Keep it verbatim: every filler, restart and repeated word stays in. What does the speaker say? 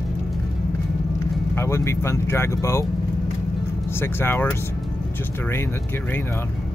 That wouldn't be fun to drag a boat six hours just to rain, get rained on.